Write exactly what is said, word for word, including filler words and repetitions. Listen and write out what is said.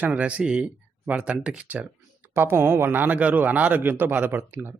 రాసి వాళ్ళ తండ్రికి ఇచ్చారు. పాపం వాళ్ళ నాన్నగారు అనారోగ్యంతో బాధపడుతున్నారు.